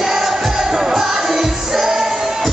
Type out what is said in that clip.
Everybody say.